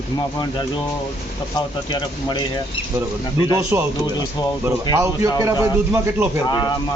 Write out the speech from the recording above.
દૂધમાં પણ ઝાઝો તફાવત અત્યારે મળે છે. બરોબર, દૂધ ઓછું આવતું પહેલા. દૂધ ઓછું આવતું, બરોબર. આ ઉપયોગ કર્યા પછી દૂધમાં કેટલો ફેર પડ્યો? આમાં.